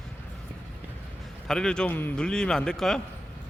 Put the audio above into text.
다리를 좀 늘리면 안 될까요?